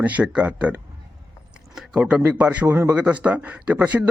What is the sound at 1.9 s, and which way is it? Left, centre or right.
Speech, centre.